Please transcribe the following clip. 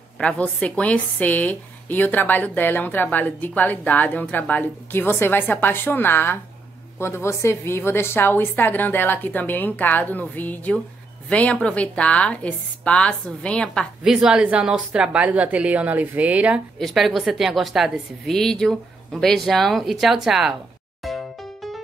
Para você conhecer. E o trabalho dela é um trabalho de qualidade, é um trabalho que você vai se apaixonar quando você vir. Vou deixar o Instagram dela aqui também linkado no vídeo. Venha aproveitar esse espaço, venha visualizar o nosso trabalho do Ateliê Ana Oliveira. Eu espero que você tenha gostado desse vídeo. Um beijão e tchau, tchau!